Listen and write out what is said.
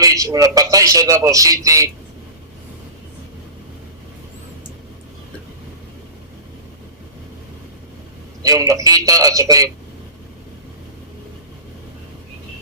O napatay sa Davao City, yung nakita at saka yung